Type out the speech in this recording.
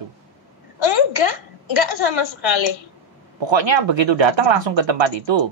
Enggak sama sekali. Pokoknya begitu datang langsung ke tempat itu.